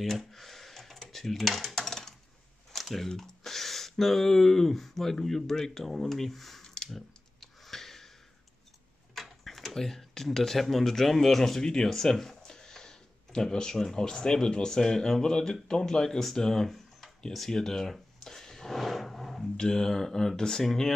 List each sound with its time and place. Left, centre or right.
0.0 s a sound: centre
1.1 s dishes: centre
2.7 s typing: centre
3.1 s speech: centre
6.9 s clicking: centre
9.1 s speech: centre
18.8 s a sound: centre
19.5 s speech: centre